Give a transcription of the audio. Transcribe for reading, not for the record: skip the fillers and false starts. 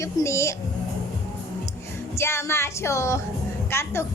ลิปนี้ จะมาโชว์การตก